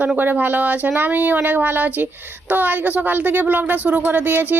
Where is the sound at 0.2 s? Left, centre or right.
Right.